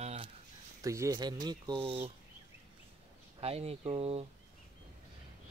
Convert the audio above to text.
तो ये है निको। हाय निको।